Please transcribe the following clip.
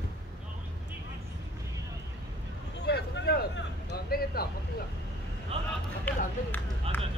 승재야, 승재야. 너 안 되겠다. 바꾸자. 바꾸자, 안 되겠다.